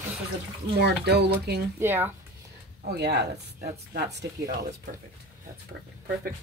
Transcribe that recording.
This is a more dough looking. Yeah. Oh yeah, that's not sticky at all. That's perfect. That's perfect. Perfect.